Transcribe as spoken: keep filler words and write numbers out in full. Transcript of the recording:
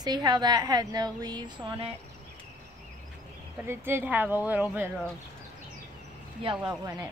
See how that had no leaves on it? But it did have a little bit of yellow in it.